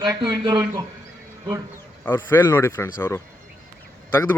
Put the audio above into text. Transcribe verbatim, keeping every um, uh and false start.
Track to in करो इनको। Good. ಅವ್ರು ಫೇಲ್ ನೋಡಿ ಫ್ರೆಂಡ್ಸ್, ಅವರು ತೆಗೆದು.